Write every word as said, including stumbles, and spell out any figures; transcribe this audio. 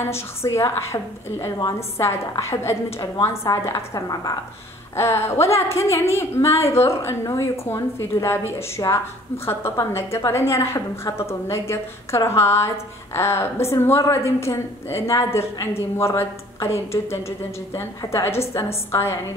أنا شخصية أحب الألوان السادة، أحب أدمج ألوان سادة أكثر مع بعض، آه ولكن يعني ما يضر أنه يكون في دولابي أشياء مخططة منقطة، لأني أنا أحب مخطط ومنقط كراهات، آه بس المورد يمكن نادر عندي، مورد قليل جدا جدا جدا، حتى عجزت أنسقه يعني.